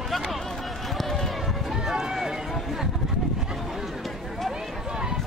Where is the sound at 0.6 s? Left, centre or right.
Centre.